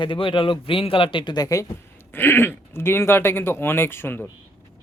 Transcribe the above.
দিব। এটা হলো গ্রিন কালারটা একটু দেখাই। গ্রিন কালারটা কিন্তু অনেক সুন্দর।